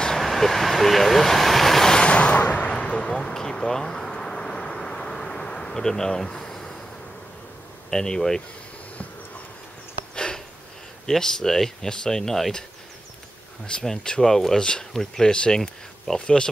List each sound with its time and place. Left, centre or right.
0.0 s vehicle: centre
2.0 s a sound: left
2.7 s a sound: centre
7.9 s speech: centre
10.1 s sniff: centre
11.1 s speech: centre
13.8 s speech: centre